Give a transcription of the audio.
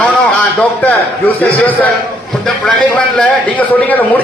No, doctor, This is the நீங்க சொன்னீங்க அதை.